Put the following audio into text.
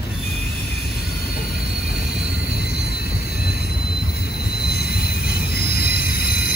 (no speech)